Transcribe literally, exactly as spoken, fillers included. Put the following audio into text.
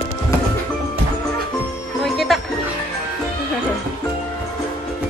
もういけた。